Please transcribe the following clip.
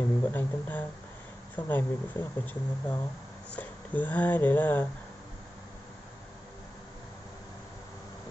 Mình vận hành tâm thang. Sau này mình cũng sẽ gặp phải trường hợp đó. Thứ hai đấy là.